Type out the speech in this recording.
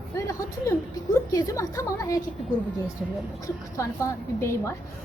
Böyle hatırlıyorum, bir grup geziyorum ama tamamen erkek bir grubu gezdiriyorum. 40 tane falan bir bey var.